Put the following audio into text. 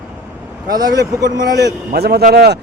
का लागले फुकट म्हणाले? माझं मत आलं.